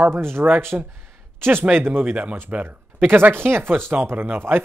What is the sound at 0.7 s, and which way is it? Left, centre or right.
Speech, right.